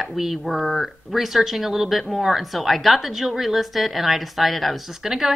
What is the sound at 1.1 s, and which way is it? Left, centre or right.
A woman's voice, centre.